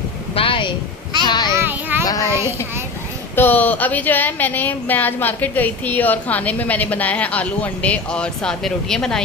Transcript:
Bye hi bye. तो अभी जो है मैं आज मार्केट गई थी और खाने में मैंने बनाया है आलू अंडे और साथ में रोटियां बनाई।